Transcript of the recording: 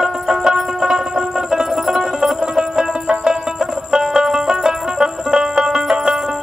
(no speech)